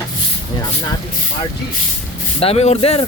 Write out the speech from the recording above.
Ayan. Kasama natin si Margie. Dami order.